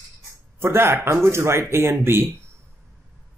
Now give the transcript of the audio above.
For that, I'm going to write A and B.